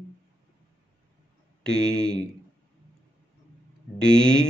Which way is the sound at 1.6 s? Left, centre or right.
Centre.